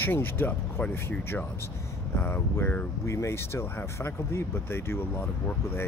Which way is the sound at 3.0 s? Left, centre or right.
Left.